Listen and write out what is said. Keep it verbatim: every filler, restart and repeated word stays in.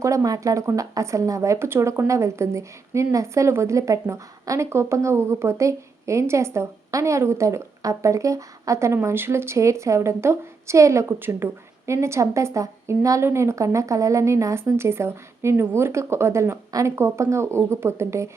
కూడా మాట్లాడకుండా అసలు నా వైపు చూడకుండా వెళ్తుంది, నిన్ను అస్సలు వదిలిపెట్టను అని కోపంగా ఊగిపోతే ఏం చేస్తావు అని అడుగుతాడు. అప్పటికే అతను మనుషులు చైర్ తేవడంతో చైర్లో కూర్చుంటూ నిన్ను చంపేస్తా, ఇన్నాళ్ళు నేను కన్న కలలన్నీ నాశనం చేశావు, నిన్ను ఊరికి వదలను అని కోపంగా ఊగిపోతుంటే.